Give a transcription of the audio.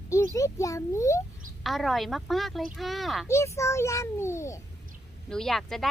Is it yummy? อร่อยมากๆเลยค่ะ It's so yummy. หนูอยากจะได้